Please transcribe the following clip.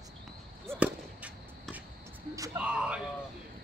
아, 역시.